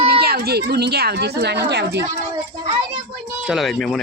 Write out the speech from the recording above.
બુની કે આવજે, બુની કે આવજે, સુવાની કે આવજે. ચલો ગાઈસ, મહેમાન.